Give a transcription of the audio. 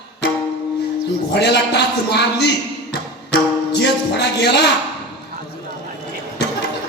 घोड्याला टाच मारली, जेच घोडा गेला.